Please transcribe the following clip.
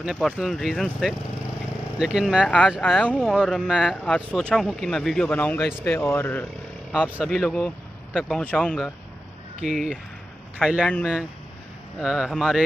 अपने personal reasons थे, लेकिन मैं आज आया हूँ और मैं आज सोचा हूँ कि मैं वीडियो बनाऊँगा इस पर और आप सभी लोगों तक पहुँचाऊँगा कि थाईलैंड में हमारे।